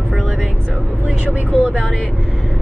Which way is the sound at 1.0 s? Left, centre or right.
Right.